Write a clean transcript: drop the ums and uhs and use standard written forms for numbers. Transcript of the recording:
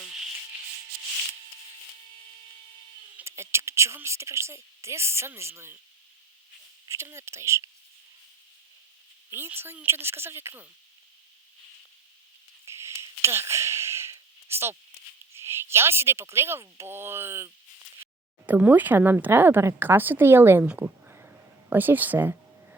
Чого ми сюди прийшли? Та я сам не знаю. Що ти мене питаєш? Мені ніхто нічого не сказав, як вам. Так. Стоп. Я вас сюди покликав, бо Тому що нам треба прикрасити ялинку. Ось і все.